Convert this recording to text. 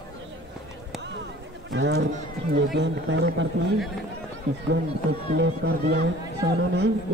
और ये गेंद पैरों पर थी, इस गेंद को प्लेस कर दिया सोनू ने।